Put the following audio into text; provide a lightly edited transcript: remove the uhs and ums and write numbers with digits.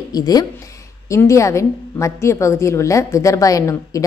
இது இந்தியாவின் மத்திய பகுதியில் உள்ள விதர்பா என்னும்